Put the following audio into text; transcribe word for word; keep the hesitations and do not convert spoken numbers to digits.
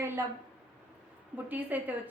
ఇలా బుటీస్ అయితే.